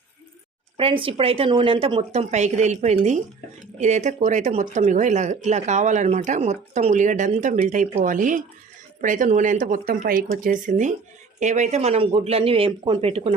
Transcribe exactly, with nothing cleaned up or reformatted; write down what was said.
Friends, ఇప్పుడైతే నూనె అంతా మొత్తం పైకి తేలిపోయింది. ఇదైతే కూర అయితే మొత్తం ఇగో ఇలా ఇలా కావాలన్నమాట. మొత్తం ఉల్లిగడ్డ అంతా మెల్ట్ అయిపోవాలి. ఇప్పుడైతే నూనె అంతా మొత్తం పైకి వచ్చేసింది. ఏవైతే మనం గుడ్లన్నీ వేపుకొని పెట్టుకున్నాం.